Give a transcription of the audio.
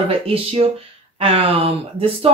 Issue. The